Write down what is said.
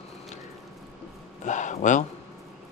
Well,